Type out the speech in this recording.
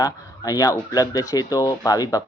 અહીંયા ઉપલબ્ધ છે. તો ભાવિ ભક્તો.